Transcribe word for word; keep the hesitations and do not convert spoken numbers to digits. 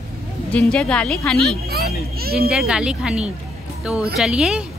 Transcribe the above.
Ginger garlic honey, ginger garlic honey. तो चलिए।